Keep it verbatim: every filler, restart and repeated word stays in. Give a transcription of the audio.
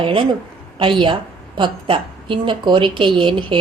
ಅಯ್ಯ ಭಕ್ತ, ನಿನ್ನ ಕೋರಿಕೆ ಏನು?